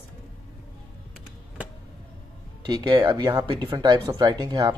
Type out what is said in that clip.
ठीक है, अब यहाँ पे different types of writing है। आप।